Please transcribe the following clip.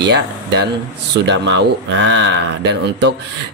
Dan sudah mau. Nah, dan untuk